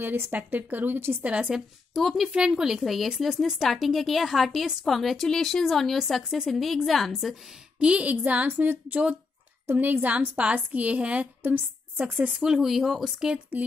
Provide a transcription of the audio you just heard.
या रिस्पेक्टेड करूँ, कुछ इस तरह से। तो वो अपनी फ्रेंड को लिख रही है, इसलिए उसने स्टार्टिंग क्या किया है, heartiest congratulations on your success in the exams, कि एग्जाम्स में जो तुमने एग्जाम्स पास किए हैं, तुम सक्सेसफुल हुई हो, उसके